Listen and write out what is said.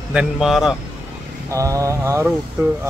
Nenmara ആ root.